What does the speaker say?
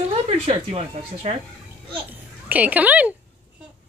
The leopard shark. Do you want to touch the shark? Yes. Okay, come on.